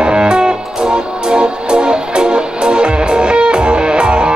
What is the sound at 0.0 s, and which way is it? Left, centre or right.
Music, right.